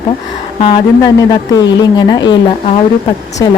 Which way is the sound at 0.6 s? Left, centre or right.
Centre.